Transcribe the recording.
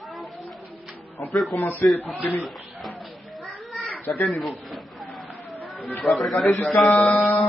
On peut commencer pour semer. Chacun niveau. On va regarder jusqu'à.